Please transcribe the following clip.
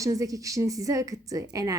Karşınızdaki kişinin size akıttığı enerji.